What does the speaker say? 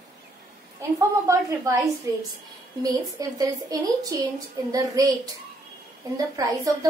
Inform about revised rates means if there is any change in the rate, in the price of the